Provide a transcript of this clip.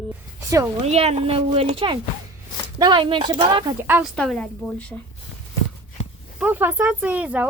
Все, я не увеличаю. Давай меньше балакать, а вставлять больше. По фасации за.